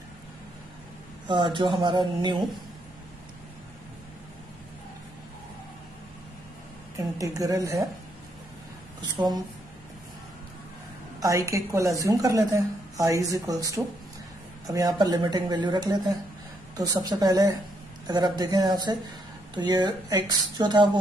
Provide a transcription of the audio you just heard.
जो हमारा new integral है उसको हम आई के इक्वल अज्यूम कर लेते हैं, I is equals to, अब यहाँ पर लिमिटिंग वैल्यू रख लेते हैं। तो सबसे पहले अगर आप देखें यहाँ से तो ये x जो था वो।